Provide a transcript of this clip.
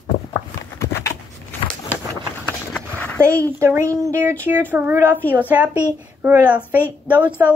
The reindeer cheered for Rudolph. He was happy. Rudolph's nose fell.